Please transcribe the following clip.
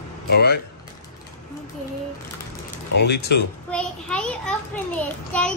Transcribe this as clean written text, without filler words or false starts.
All right? Okay. Only two. Wait, how you open it?